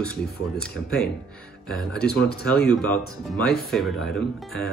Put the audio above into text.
For this campaign. And I just wanted to tell you about my favorite item.